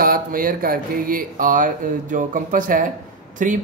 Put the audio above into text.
साथ मेजर करके ये आर जो कंपास है 3।